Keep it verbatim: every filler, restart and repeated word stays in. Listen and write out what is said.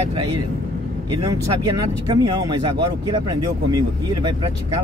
Ele, ele não sabia nada de caminhão, mas agora o que ele aprendeu comigo aqui, ele vai praticar.